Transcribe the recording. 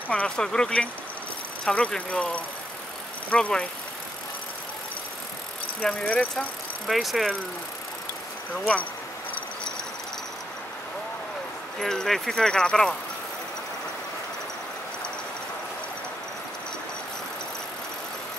Bueno, esto es Brooklyn, o sea, Brooklyn, digo, Broadway. Y a mi derecha veis el One, el edificio de Calatrava.